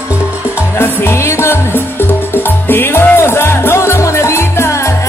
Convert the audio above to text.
Así, no, digo, o sea, no una monedita.